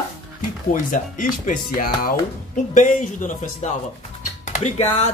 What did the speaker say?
Que coisa especial. Um beijo, dona Francidalva. Obrigado.